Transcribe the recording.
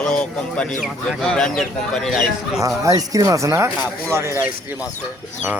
ভালো কোম্পানির, ব্র্যান্ডের কোম্পানির আইসক্রিম। হ্যাঁ, আইসক্রিম আছে না? হ্যাঁ, পোলারের আইসক্রিম আছে। হ্যাঁ।